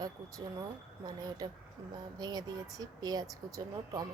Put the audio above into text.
কুচোনো, মানে ওটা ভেঙে দিয়েছি, পেঁয়াজ কুচোনো, টমেটো।